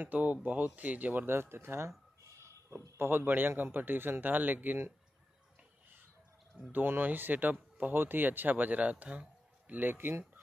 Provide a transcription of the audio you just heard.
तो बहुत ही ज़बरदस्त था, बहुत बढ़िया कंपटीशन था, लेकिन दोनों ही सेटअप बहुत ही अच्छा बज रहा था। लेकिन।